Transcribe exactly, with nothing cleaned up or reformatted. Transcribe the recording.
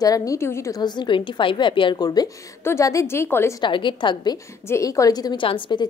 যারা NEET U G two thousand twenty ফাইভে appear করবে। তো যাদের যেই কলেজ টার্গেট থাকবে যে এই কলেজে তুমি চান্স পেতে।